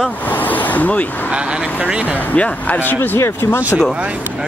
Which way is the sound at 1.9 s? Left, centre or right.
Right.